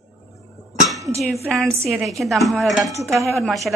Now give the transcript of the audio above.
जी friends, ये देखिए दम हमारा लग चुका है और माशाल्लाह।